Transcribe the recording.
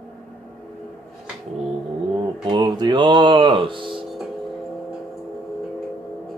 Oh, por Dios.